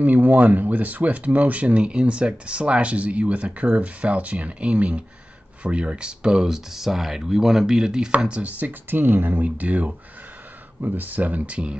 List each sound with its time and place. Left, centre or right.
0.0 s speech: right; by 8.1 s centre
8.2 s speech: right
9.0 s speech: right
9.4 s speech: right